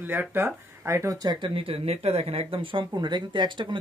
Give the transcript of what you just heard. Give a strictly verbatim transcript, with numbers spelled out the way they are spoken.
লেয়ারটা, আর এটা হচ্ছে একটা নেটের নেটটা দেখেন একদম সম্পূর্ণ, এটা কিন্তু এক্সট্রা কোনো।